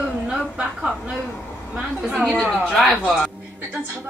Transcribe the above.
No backup, no manpower. Because he needed a driver. 일단 잡아.